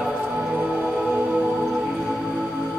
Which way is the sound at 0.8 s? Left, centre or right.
Centre.